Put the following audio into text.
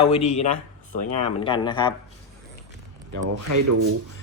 LED นะ สวยงามเหมือนกันนะครับ เดี๋ยวให้ดู